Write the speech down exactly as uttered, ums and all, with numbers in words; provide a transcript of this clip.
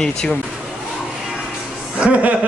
지금.